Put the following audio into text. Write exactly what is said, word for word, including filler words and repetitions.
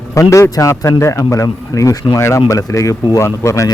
പണ്ട് ചാത്തന്റെ അമ്പലം അല്ലെങ്കിൽ വിഷ്ണുമായുടെ അമ്പലത്തിലേക്ക് പോകാന്ന് പറഞ്ഞു കഴിഞ്ഞാൽ.